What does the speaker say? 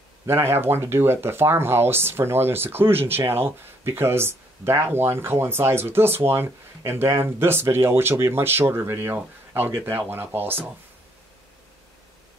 Then I have one to do at the farmhouse for Northern Seclusion Channel, because that one coincides with this one. And then this video, which will be a much shorter video, I'll get that one up also.